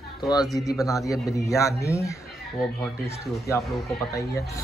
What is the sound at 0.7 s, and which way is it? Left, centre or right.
Speech, centre.